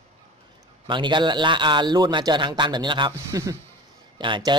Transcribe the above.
บางทีก็ลูดมาเจอทางตันแบบนี้แหละครับ เจอ